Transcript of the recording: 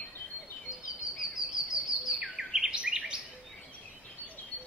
(no speech)